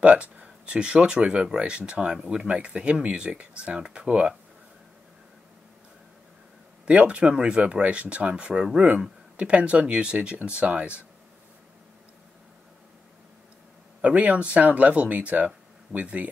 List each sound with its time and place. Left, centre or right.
0.0 s speech: right
6.9 s speech: right
14.0 s speech: right